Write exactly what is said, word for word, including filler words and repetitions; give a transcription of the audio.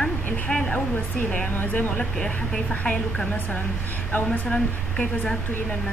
الحال أو الوسيلة، يعني زي ما أقول لك كيف حالك مثلا، أو مثلا كيف ذهبت إلى.